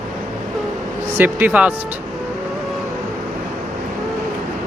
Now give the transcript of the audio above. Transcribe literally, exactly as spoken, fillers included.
Safety first.